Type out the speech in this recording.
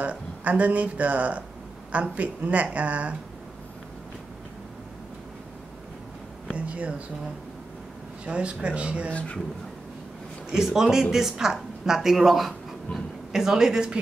Underneath the armpit neck ah. And here also. She always scratch here. It's true. It's only this part, nothing wrong. It's only this.